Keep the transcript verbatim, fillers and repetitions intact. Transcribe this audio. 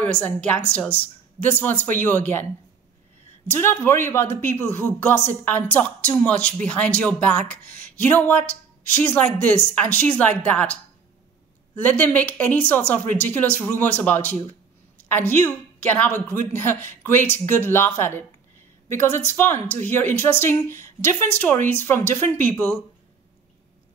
And gangsters, this one's for you again. Do not worry about the people who gossip and talk too much behind your back. You know what? She's like this and she's like that. Let them make any sorts of ridiculous rumors about you. And you can have a good, great good laugh at it. Because it's fun to hear interesting, different stories from different people.